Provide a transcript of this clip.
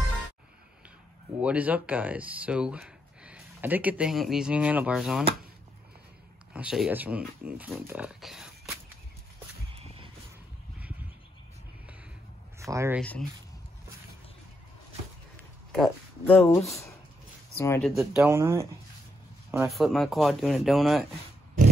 What is up, guys? So I did get these new handlebars on. I'll show you guys from the back. Fly Racing. Got those. So when I did the donut, when I flipped my quad doing a donut.